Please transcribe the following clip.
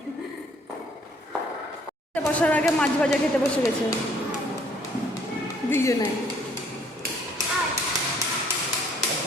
বসার আগে মাছ ভাজা খেতে বসে গেছে দুইজনে।